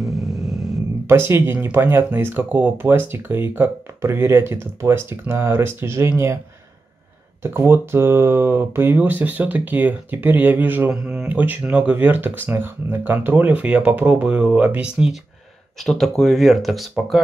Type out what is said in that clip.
По сей день непонятно, из какого пластика и как проверять этот пластик на растяжение. Так вот, появился все-таки, теперь я вижу очень много вертексных контролев, и я попробую объяснить, что такое вертекс. Пока